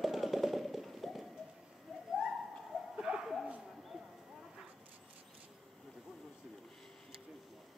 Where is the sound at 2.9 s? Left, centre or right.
Right.